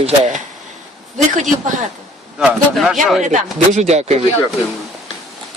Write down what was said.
Виходів багато. Добре, Да, на жаль. я передам. Дуже дякуємо. Дуже дякуємо.